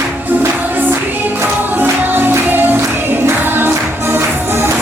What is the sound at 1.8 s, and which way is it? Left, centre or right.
Music, right.